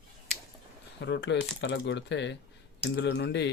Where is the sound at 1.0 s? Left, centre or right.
Left.